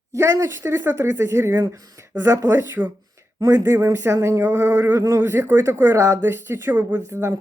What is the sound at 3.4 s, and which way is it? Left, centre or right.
Speech, right.